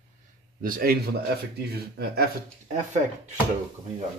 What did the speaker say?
Dit is een van de effectieve, effect, zo, kom hier.